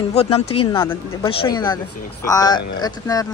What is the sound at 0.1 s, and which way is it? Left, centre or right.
Speech, left.